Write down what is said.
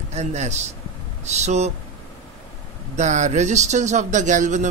and S. So the resistance of the galvanometer